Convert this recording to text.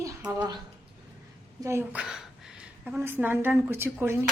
হাওয়া। যাই হোক, এখনো স্নান টান কিছু করিনি।